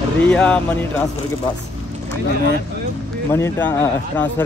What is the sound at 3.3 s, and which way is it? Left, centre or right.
Speech, centre.